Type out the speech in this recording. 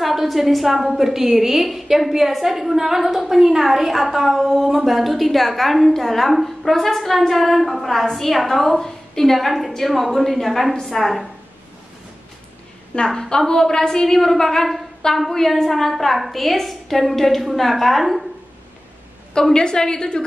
Satu jenis lampu berdiri yang biasa digunakan untuk menyinari atau membantu tindakan dalam proses kelancaran operasi atau tindakan kecil maupun tindakan besar. Nah, lampu operasi ini merupakan lampu yang sangat praktis dan mudah digunakan. Kemudian selain itu juga